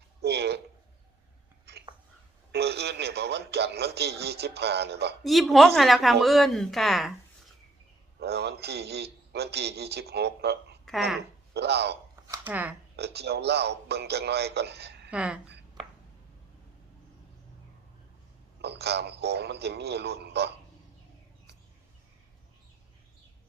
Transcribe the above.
มื้ออื่นนี่บ่ วันจันทร์วันที่ 25 นี่บ่ 26 ค่ะแล้วค่ะ มื้ออื่นค่ะ เออ วันที่ 26 เนาะ ค่ะ มันลาว ค่ะ ไปเที่ยวลาวเบิ่งจักหน่อยก่อน ค่ะ มันข้ามโขงมันจะมีลุ้นบ่